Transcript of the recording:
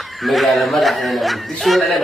Magaala madaxdeena Muqdisho.